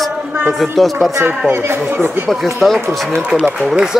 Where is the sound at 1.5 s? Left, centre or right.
Right.